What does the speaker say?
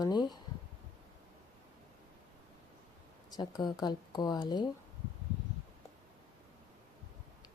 చక్కగా కలుపుకోవాలి.